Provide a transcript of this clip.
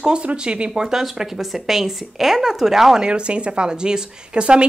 Construtivo e importante para que você pense, é natural, a neurociência fala disso, que a sua mente